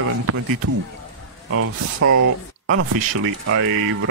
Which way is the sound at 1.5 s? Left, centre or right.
Right.